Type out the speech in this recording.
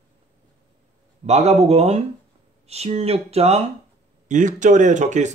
마가복음 16장 1절에 적혀 있습니다.